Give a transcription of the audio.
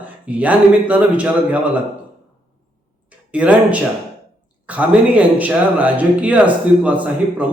या निमित्तानं विचारात घ्यावा लागतो. इराणच्या खामेनी यांच्या राजकीय अस्तित्वाचाही प्रमुख.